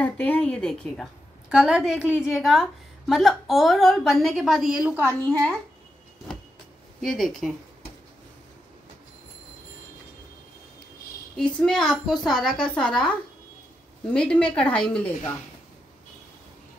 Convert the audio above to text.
रहते हैं। ये देखिएगा, कलर देख लीजिएगा, मतलब ओवरऑल बनने के बाद ये लुक आनी है। ये देखें, इसमें आपको सारा का सारा मिड में कढ़ाई मिलेगा।